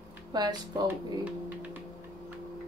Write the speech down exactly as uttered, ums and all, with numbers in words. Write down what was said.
Where's Faulty?